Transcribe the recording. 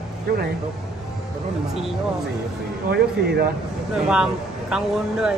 ยกไหน สี่ก็ โอ้ยกสี่เหรอ ด้วยความกังวลด้วย